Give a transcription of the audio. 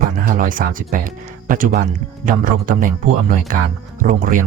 2538 ปัจจุบันดำรงตำแหน่งผู้อำนวยการโรงเรียน